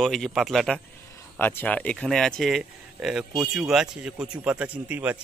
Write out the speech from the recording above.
এই যে পাতলাটা। আচ্ছা, এখানে আছে কচু গাছ, এই যে কচু পাতা চিনতেই পারছেন।